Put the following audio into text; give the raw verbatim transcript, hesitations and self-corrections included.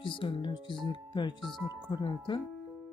Güzeller güzel Bergüzar Korel'den.